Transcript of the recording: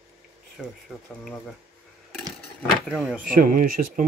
Все, там много. Натрем ее. Все, мы ее сейчас.